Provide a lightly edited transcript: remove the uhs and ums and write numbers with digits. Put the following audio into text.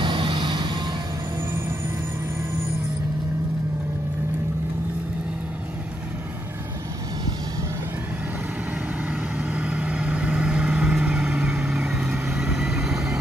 (no speech)